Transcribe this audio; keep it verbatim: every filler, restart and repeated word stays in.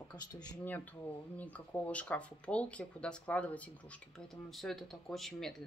Пока что еще нету никакого шкафа, полки, куда складывать игрушки. Поэтому все это так очень медленно.